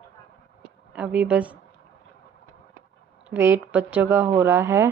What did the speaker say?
अभी बस वेट बच्चों का हो रहा है।